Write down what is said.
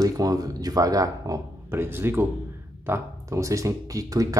Clicam devagar, ó, desligou, tá? Então vocês têm que clicar.